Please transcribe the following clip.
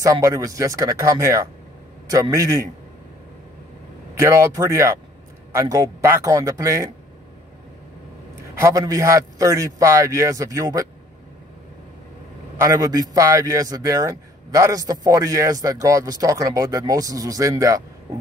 Somebody was just going to come here to a meeting, get all pretty up, and go back on the plane? Haven't we had 35 years of Eubert? And it will be 5 years of Darren. That is the 40 years that God was talking about, that Moses was in the